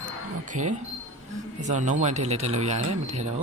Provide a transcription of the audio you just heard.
Okay အဲဆို no point ထည့်လည်းထည့်လို့ရတယ်မထည့်တော့။